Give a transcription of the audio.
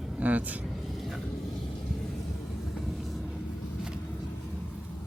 Evet.